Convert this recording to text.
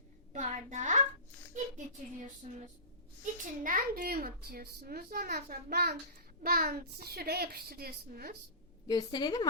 Bardağa ip geçiriyorsunuz. İçinden düğüm atıyorsunuz. Ondan sonra bantı şuraya yapıştırıyorsunuz. Gösterelim mi?